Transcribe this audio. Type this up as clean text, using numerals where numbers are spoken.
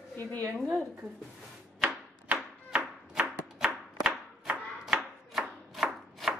இது எங்க இருக்கு?